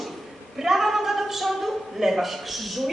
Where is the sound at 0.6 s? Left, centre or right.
Centre.